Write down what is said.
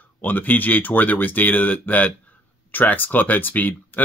On the PGA Tour, there was data that tracks clubhead speed.